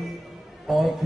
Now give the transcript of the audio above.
Of.